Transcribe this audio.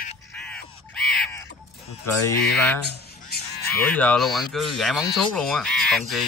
Kỳ ta. Bữa giờ luôn anh cứ gãy móng suốt luôn á. Con kia.